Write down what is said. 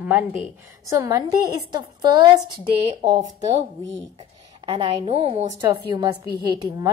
Monday. So Monday is the first day of the week. And I know most of you must be hating Monday.